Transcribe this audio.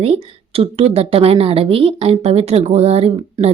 చుట్టూ దట్టమైన అడవి అండ్ పవిత్ర గోదావరి నది.